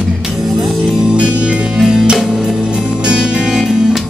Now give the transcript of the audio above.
(no speech)